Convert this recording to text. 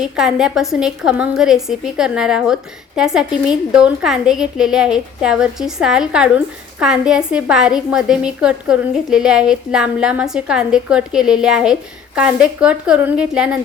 कांद्यापासून एक खमंग रेसिपी करणार आहोत. त्यासाठी मी 2 कांदे घेतलेले आहेत. त्यावरची साल काढून कांदे असे बारीकमध्ये मी कट करून घेतलेले आहेत. लांब लांब असे कांदे कट केलेले आहेत. कांदे कट करून घेतल्यानंतर.